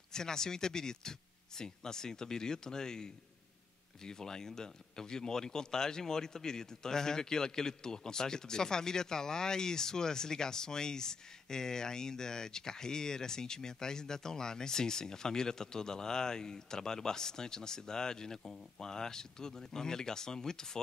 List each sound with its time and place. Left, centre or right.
0.1 s speech: left